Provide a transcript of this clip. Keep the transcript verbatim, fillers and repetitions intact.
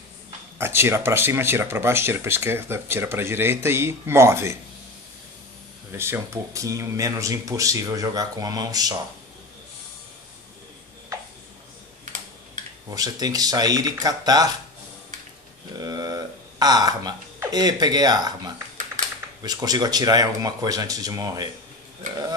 Atira para cima, atira para baixo, atira para esquerda, atira para direita e move. Ver se é um pouquinho menos impossível jogar com uma mão só. Você tem que sair e catar uh, a arma. E peguei a arma. Ver se consigo atirar em alguma coisa antes de morrer.